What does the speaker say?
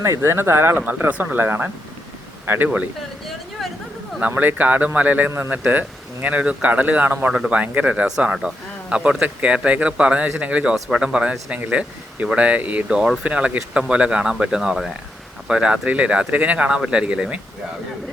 ഇത് തന്നെ ധാരാളം. നല്ല രസമുണ്ടല്ലോ കാണാൻ, അടിപൊളി. നമ്മൾ ഈ കാടും മലയിലേക്ക് നിന്നിട്ട് ഇങ്ങനെ ഒരു കടൽ കാണുമ്പോൾ ഉണ്ടല്ലോ ഭയങ്കര രസമാണ് കേട്ടോ. അപ്പോൾ ഇവിടുത്തെ കെയർ ടേക്കർ പറഞ്ഞു വെച്ചിട്ടുണ്ടെങ്കിൽ, ജോസഫേട്ടൻ പറഞ്ഞു വെച്ചിട്ടുണ്ടെങ്കിൽ ഇവിടെ ഈ ഡോൾഫിനുകളൊക്കെ ഇഷ്ടം പോലെ കാണാൻ പറ്റുമെന്ന് പറഞ്ഞത്. അപ്പോൾ രാത്രി കഴിഞ്ഞാൽ കാണാൻ പറ്റില്ലായിരിക്കില്ലേ മീ?